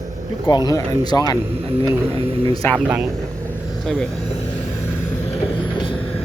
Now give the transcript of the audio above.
อยู่กองเฮือนอันสองอัน อันหนึ่งสามหลัง ไฟเบอร์